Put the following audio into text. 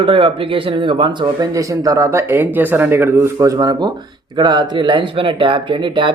Drive application విధంగా once open చేసిన తర్వాత ఏం చేస్తారంటే ఇక్కడ చూసుకోవచ్చు, మనకు ఇక్కడ 3 లైన్స్ పైన ట్యాప్ చేయండి. ట్యాప్.